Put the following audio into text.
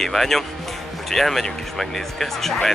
Vágyom. Úgyhogy elmegyünk és megnézzük ezt, és akkor.